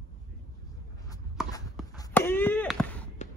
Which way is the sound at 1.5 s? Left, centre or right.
Centre.